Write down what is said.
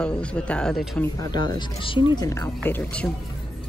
With that other $25 because she needs an outfit or two.